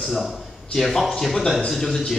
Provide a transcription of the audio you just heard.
式哦，解不等式就是解。